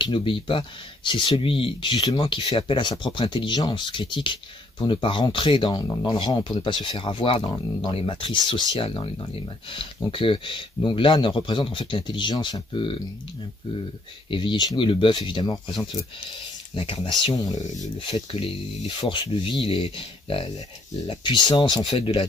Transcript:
Qui n'obéit pas, c'est celui justement qui fait appel à sa propre intelligence critique pour ne pas rentrer dans le rang, pour ne pas se faire avoir dans les matrices sociales. Donc l'âne représente en fait l'intelligence un peu éveillée chez nous, et le bœuf évidemment représente l'incarnation, le fait que les forces de vie, la puissance en fait de la